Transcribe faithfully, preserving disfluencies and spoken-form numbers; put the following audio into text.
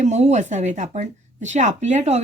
मऊ असावेत. आपण जशी आपल्या टॉवेल.